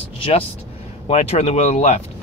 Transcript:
Just when I turn the wheel to the left.